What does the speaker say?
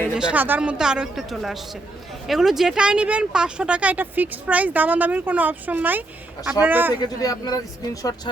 এই যে সাদার মধ্যে আরো একটা চলে আসছে। এগুলো যেটাই নেবেন 500 টাকা, এটা ফিক্সড প্রাইস, দামাদামির কোনো অপশন নাই। আপনারা থেকে যদি আপনারা স্ক্রিনশট।